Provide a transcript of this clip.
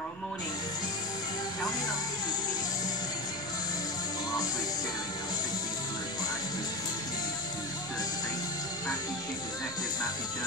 Morning. Naomi Long, CTV News. Last week's jailing of 15 political activists continues to stir debate. Acting Chief Executive Matthew Jones.